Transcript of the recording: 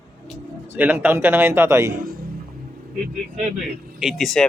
So, ilang taon ka na ngayon, tatay? 87. 87.